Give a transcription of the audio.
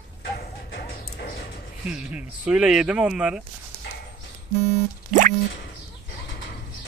Suyla yedim onları.